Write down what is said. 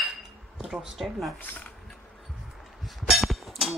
Roasted nuts.